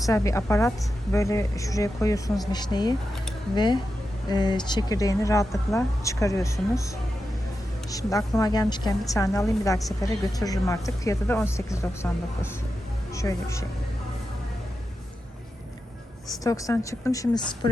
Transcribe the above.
Güzel bir aparat. Böyle şuraya koyuyorsunuz vişneyi ve çekirdeğini rahatlıkla çıkarıyorsunuz. Şimdi aklıma gelmişken bir tane alayım, bir dahaki sefere götürürüm artık. Fiyatı da 18.99. Şöyle bir şey. Stokes'tan çıktım. Şimdi spor.